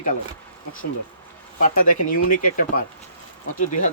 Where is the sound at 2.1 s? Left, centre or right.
Left.